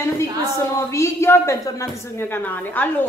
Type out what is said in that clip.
Benvenuti in questo nuovo video e bentornati sul mio canale. Allora,